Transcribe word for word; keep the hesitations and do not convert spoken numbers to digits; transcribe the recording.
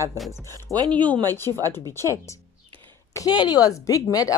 Others. When you, my chief, are to be checked. Clearly was big mad.